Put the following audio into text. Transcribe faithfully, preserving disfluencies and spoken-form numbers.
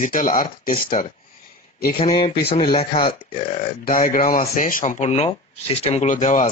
Digital earth tester. এখানে পিছনে লেখা ডায়াগ্রাম আছে, সম্পূর্ণ সিস্টেমগুলো দেওয়া।